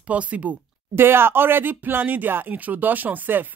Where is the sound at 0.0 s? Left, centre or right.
Right.